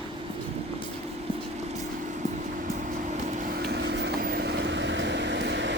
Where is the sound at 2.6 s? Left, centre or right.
Right.